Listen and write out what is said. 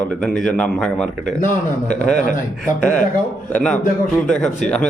তাহলে নিজের নাম ভাঙা মার্কেটে। না না না, না, তা নাই। তা proof দেখাও, proof দেখাও। না, প্রুফ দেখাচ্ছি আমি।